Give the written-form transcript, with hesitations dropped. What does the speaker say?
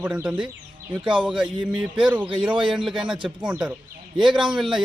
ఉంటుంది. ఇంకా మీ పేరు ఒక 20 ఏళ్ళకైనా చెప్పుకుంటారు. ఏ గ్రామం వెళ్ళినా.